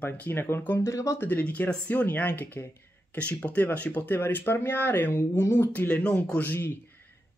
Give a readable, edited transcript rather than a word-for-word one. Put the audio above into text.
Panchina con delle volte delle dichiarazioni anche che si poteva risparmiare, un utile non così.